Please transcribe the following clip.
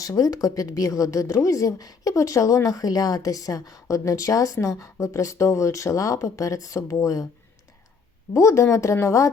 Швидко підбігло до друзів і почало нахилятися, одночасно випростовуючи лапи перед собою. Будемо тренувати.